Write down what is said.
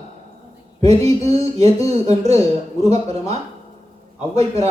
பெரிது எது என்று முருகப்பெருமான் ஔவை.